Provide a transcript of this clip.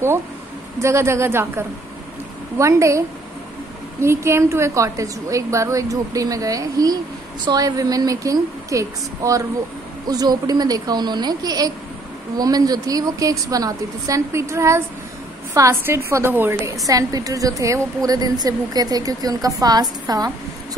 को जगह जगह जाकर। One day he came to a cottage. एक बार वो एक झोपड़ी में गए। He saw a woman making cakes, और वो उस झोपड़ी में देखा उन्होंने कि एक वुमेन जो थी वो केक्स बनाती थी। Saint Peter has fasted for the whole day. Saint Peter जो थे वो पूरे दिन से भूखे थे क्योंकि उनका फास्ट था।